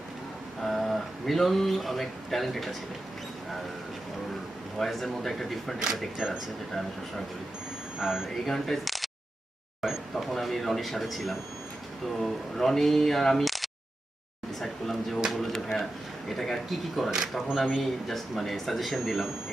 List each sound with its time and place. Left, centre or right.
0.6 s speech: centre
4.8 s speech: centre
6.1 s speech: centre
7.9 s speech: centre
8.4 s speech: centre
9.8 s a sound: centre
12.2 s speech: centre